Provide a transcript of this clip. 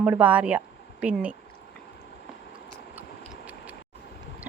భార్య పిన్ని.